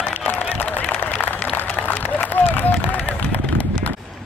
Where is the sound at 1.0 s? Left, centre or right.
Left.